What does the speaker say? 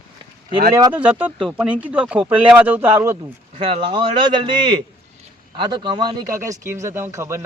તેલ લેવા તો જતો જ તો, પણ એમ કીધું આ ખોપરે લેવા જવું તો સારું હતું. લાવો હેડો જલ્દી. આ તો કમાની કાકા સ્કીમ છે, તમને ખબર.